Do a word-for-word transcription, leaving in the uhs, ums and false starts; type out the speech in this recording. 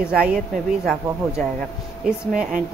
ग़िज़ाइयत में भी इजाफा हो जाएगा। इसमें एंटी।